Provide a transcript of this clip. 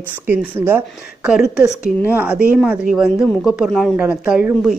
ஸ்கின்ஸுங்க, கருத்த ஸ்கின்னு, அதே மாதிரி வந்து முகப்பருனால் உண்டான தழும்பு.